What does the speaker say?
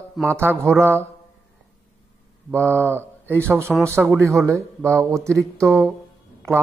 মাথা ঘোরা বা এই সব সমস্যাগুলি হলে বা অতিরিক্ত।